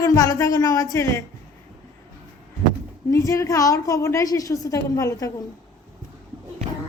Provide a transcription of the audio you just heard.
ভালো থাকুন আমার ছেলে, নিজের খাওয়ার খবর নাই, সে সুস্থ থাকুন, ভালো থাকুন।